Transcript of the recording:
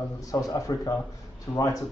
South Africa to write.